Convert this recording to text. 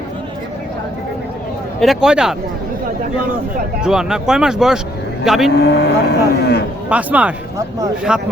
এটা কয় দাঁত? জোয়ান না? কয় মাস বয়স গাভিন? 5 মাস, 7।